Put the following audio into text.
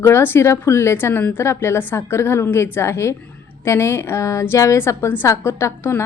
सगळा शिरा फुलल्याच्या नंतर आपल्याला साखर घालून घ्यायचं आहे. त्याने ज्यावेळेस आपण साखर टाकतो ना.